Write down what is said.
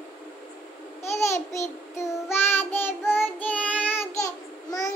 रे पित्तू वादे बोजनाके।